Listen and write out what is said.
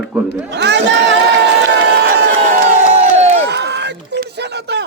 করে দেবো।